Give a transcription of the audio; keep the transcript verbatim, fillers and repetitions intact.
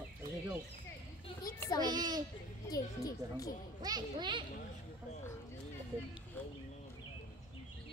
There they go. Eat some.